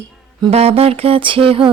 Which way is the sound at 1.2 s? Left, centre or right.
Right.